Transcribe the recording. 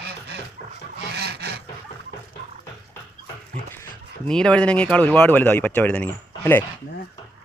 നീല വഴുതനങ്ങയേക്കാൾ ഒരുപാട് വലുതായി പച്ച വഴുതനങ്ങ അല്ലേ?